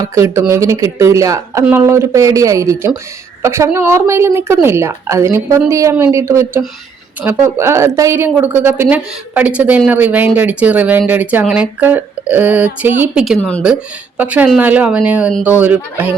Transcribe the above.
കിട്ടും, ഇവന് കിട്ടില്ല എന്നുള്ള ഒരു പേടിയായിരിക്കും. പക്ഷെ അവന് ഓർമ്മയിൽ നിൽക്കുന്നില്ല. അതിനിപ്പോൾ എന്ത് ചെയ്യാൻ വേണ്ടിയിട്ട് പറ്റും? അപ്പോൾ ധൈര്യം കൊടുക്കുക. പിന്നെ പഠിച്ചത് തന്നെ റിവൈൻഡ് അടിച്ച് റിവൈൻഡ് അടിച്ച് അങ്ങനെയൊക്കെ ചെയ്യിപ്പിക്കുന്നുണ്ട്. പക്ഷെ എന്നാലും അവന് എന്തോ ഒരു